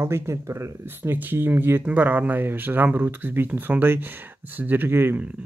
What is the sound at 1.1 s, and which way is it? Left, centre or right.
Speech, right.